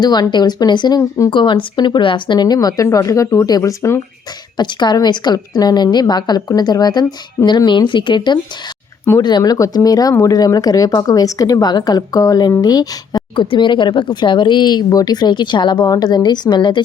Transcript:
1 table spoon వేసాను, ఇంకో 1 spoon ఇప్పుడు వేస్తున్నానండి. మొత్తం టోటల్గా 2 టేబుల్ స్పూన్ పచ్చికారం వేసి కలుపుతున్నానండి. బాగా కలుపుకున్న తర్వాత ఇందులో మెయిన్ సీక్రెట్ 3 రెమ్మల కొత్తిమీర, 3 రెమ్మల కరివేపాకు వేసుకుని బాగా కలుపుకోవాలండి. కొత్తిమీర కరివేపాకు ఫ్లేవర్ ఈ బోటి ఫ్రైకి చాలా బాగుంటుందండి. స్మెల్ అయితే.